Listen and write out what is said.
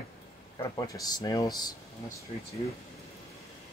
Got a bunch of snails on this tree too.